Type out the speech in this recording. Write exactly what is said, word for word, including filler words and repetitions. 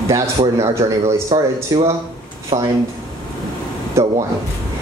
That's when our journey really started to uh, find the one.